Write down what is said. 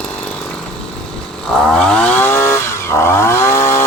(no speech)